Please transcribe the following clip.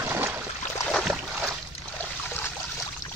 (no speech)